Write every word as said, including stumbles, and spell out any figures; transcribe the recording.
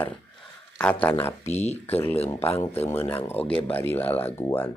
Atanapi keur leumpang teu meunang oge bari lalaguan.